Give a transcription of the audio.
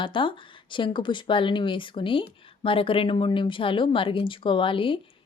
తర్వాత శంకు పుష్పాలని వేసుకుని మరొక 2-3 నిమిషాలు మరిగించుకోవాలి.